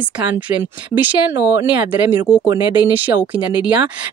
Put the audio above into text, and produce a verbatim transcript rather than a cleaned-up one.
Country. Mbica ĩno nĩ yatheremire gũkũ nenda-inĩ cia ũkinyanĩria.